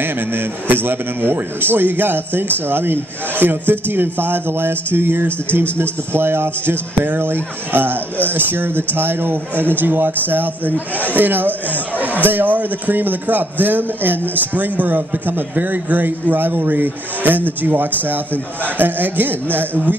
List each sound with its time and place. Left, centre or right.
0.0 s a man's voice: right